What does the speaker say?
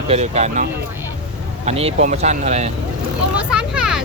ເຄືອດຽວກັນเนาะ อันนี้โปรโมชั่นอะไร ໂປຣໂມຊັນ